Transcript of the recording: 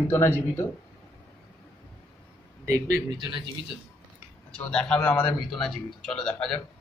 মৃত না জীবিত? দেখবে মৃত না জীবিত? আচ্ছা, ও দেখাবে আমাদের মৃত না জীবিত। চলো দেখা যাক।